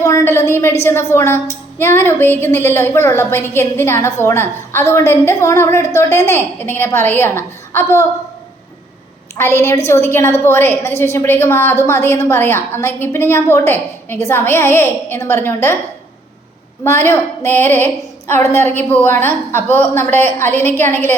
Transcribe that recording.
ഫോണുണ്ടല്ലോ, നീ മേടിച്ചെന്ന ഫോണ് ഞാൻ ഉപയോഗിക്കുന്നില്ലല്ലോ, ഇവളുള്ളപ്പോൾ എനിക്ക് എന്തിനാണ് ഫോണ്, അതുകൊണ്ട് എന്റെ ഫോൺ അവൾ എടുത്തോട്ടേന്നേ എന്നിങ്ങനെ പറയുകയാണ്. അപ്പോൾ അലീനയോട് ചോദിക്കണം അത് പോരെ എന്നൊക്കെ ചോദിച്ചപ്പോഴേക്കും ആ അത് മതി എന്നും പറയാം. എന്നാൽ പിന്നെ ഞാൻ പോട്ടെ, എനിക്ക് സമയമായേ എന്നും പറഞ്ഞുകൊണ്ട് മനു നേരെ അവിടെ നിന്ന് ഇറങ്ങി പോവാണ്. അപ്പോൾ നമ്മുടെ അലീനയ്ക്കാണെങ്കിൽ